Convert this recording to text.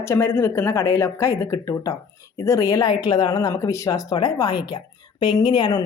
പച്ചമരുന്ന് വിൽക്കുന്ന കടയിലൊക്കെ ഇത് കിട്ടും കേട്ടോ. ഇത് റിയൽ ആയിട്ടുള്ളതാണ്, നമുക്ക് വിശ്വാസത്തോടെ വാങ്ങിക്കാം. അപ്പോൾ എങ്ങനെയാണ്